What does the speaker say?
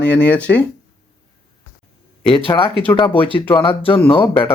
নিয়েছি। এছাড়া কিছুটা বৈচিত্র্য আনার জন্য ব্যাটার।